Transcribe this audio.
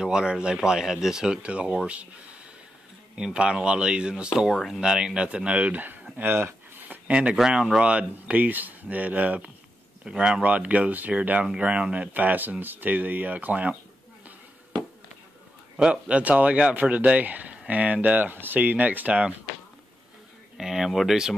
Or whatever, they probably had this hooked to the horse. You can find a lot of these in the store, and that ain't nothing owed. And the ground rod piece that the ground rod goes here down the ground that fastens to the clamp. Well, that's all I got for today, and see you next time. And we'll do some